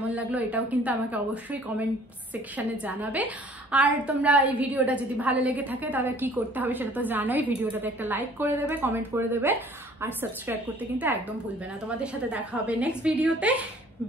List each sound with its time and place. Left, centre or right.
0.1 s a woman's voice: centre